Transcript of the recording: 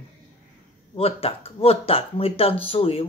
Вот так мы танцуем.